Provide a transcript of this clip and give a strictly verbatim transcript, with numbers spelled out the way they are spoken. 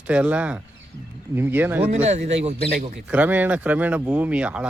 ಅಷ್ಟೇ ಅಲ್ಲ, ನಿಮ್ಗೆ ಏನಾಗುತ್ತೆ, ಭೂಮಿನೇ ಅದು ಇದಾಗಿ ಹೋಗಿ ಬೆಂಡಾಗಿ ಹೋಗೈತೆ. ಕ್ರಮೇಣ ಕ್ರಮೇಣ ಭೂಮಿ ಹಾಳ.